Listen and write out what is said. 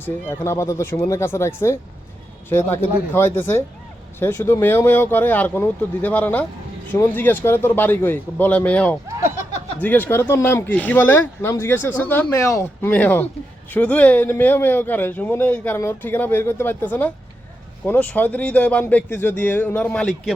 এখন আপাতত সুমনের কাছে রাখছে, সে তাকে দুধ খাওয়াইতেছে। সে শুধু মেয় মেয় করে, আর কোনো উত্তর দিতে পারে না। সুমন জিজ্ঞেস করে তোর বাড়ি কই, বলে মেয়। জিজ্ঞেস করে তোর নাম কি, কি বলে নাম জিজ্ঞেস করছে তার মেও। মেয়। শুধু এই মেয় মেয় করে। সুমন এই কারণে ওর ঠিকানা বের করতে পারতেছে না। কোনো সহৃদয়বান ব্যক্তি যদি ওনার মালিককে।